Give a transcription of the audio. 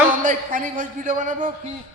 আমরা এই funny Ghosh video বানাবো কি?